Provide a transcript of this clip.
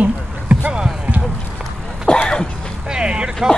Come on out. Hey, you're the coach.